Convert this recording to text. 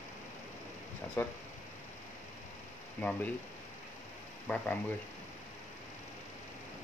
Sản xuất loa Mỹ, bass 30.